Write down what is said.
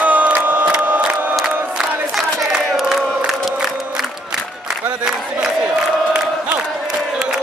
Sale, sale, oh. Párate encima de la silla. No.